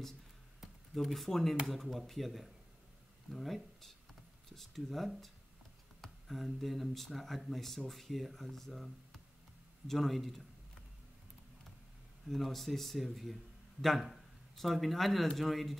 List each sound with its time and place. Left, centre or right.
0.9 s speech: centre
12.3 s speech: centre